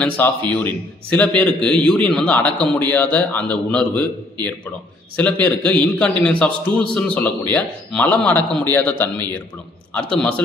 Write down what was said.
Of urine, சில பேருக்கு urine வந்து அடக்க முடியாத அந்த உணர்வு ஏற்படும். சில பேருக்கு இன்கான்டினன்ஸ் ஆஃப் ஸ்டூல்ஸ்ன்னு சொல்லக்கூடிய மலம் அடக்க முடியாத தன்மை ஏற்படும். அடுத்து மசில்.